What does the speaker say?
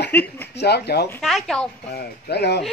60. 60. Tới luôn.